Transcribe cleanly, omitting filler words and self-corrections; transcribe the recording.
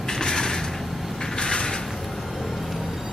(no speech)